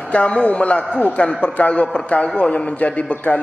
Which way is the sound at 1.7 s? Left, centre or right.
Centre.